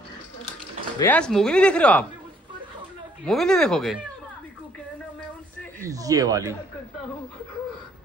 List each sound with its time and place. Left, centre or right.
0.9 s speech: centre
3.3 s speech: centre
5.9 s speech: centre